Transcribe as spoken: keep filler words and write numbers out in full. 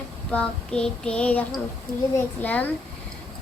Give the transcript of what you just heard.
পকেটে যখন খুলে দেখলাম।